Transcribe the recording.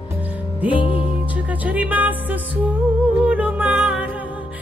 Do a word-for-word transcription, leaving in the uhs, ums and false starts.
Dice che c'è rimasto solo mare.